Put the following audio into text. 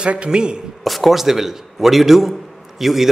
Affect me? Of course they will. What do you do? You either